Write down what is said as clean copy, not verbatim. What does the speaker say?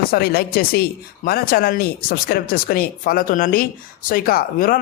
ఒకసారి లైక్ చేసి మన ఛానల్ని సబ్స్క్రైబ్ చేసుకుని ఫాలో అవుతుండండి. సో ఇక వివరాలు.